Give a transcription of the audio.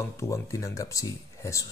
Tuwang tinanggap si Jesus.